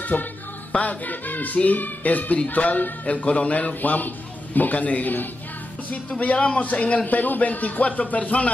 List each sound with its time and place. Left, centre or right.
0.0 s music: left
5.9 s a man's voice: left